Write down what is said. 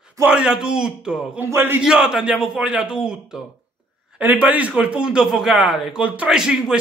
Fuori da tutto! Con quell'idiota andiamo fuori da tutto! E ribadisco il punto focale, col 3-5.